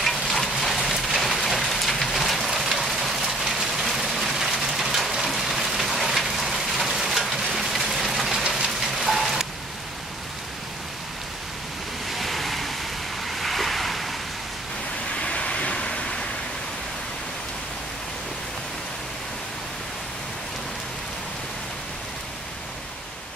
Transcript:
(no speech)